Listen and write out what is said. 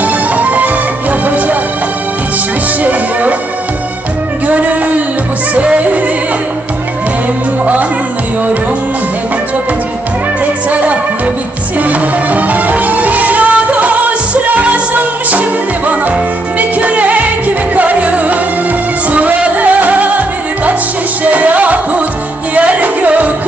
Yapacak hiçbir şey yok. Gönül bu sevdi. Hem anlıyorum hem çok acı. Tek taraflı bitti. Bir lodos lazım şimdi bana. Bir kürek bir kayık. Suya da birkaç şişe yakut. Yer gök.